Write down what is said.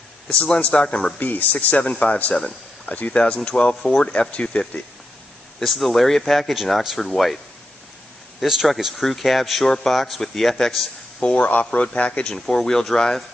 This is lens stock number B6757, a 2012 Ford F-250. This is the Lariat package in Oxford White. This truck is crew cab short box with the FX4 off-road package and four-wheel drive.